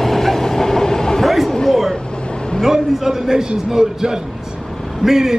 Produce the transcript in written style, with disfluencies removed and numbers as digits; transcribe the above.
Praise the Lord, none of these other nations know the judgments. Meaning,